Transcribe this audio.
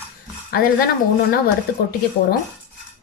அதில் தான் நம்ம ஒன்று ஒன்றா வறுத்து கொட்டிக்க போகிறோம்.